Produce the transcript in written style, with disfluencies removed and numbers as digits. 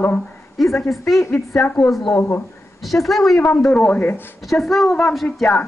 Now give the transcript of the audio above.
І захисти від всякого злого. Щасливої вам дороги, щасливого вам життя.